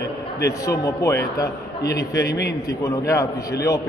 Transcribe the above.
Del sommo poeta, i riferimenti iconografici, le opere.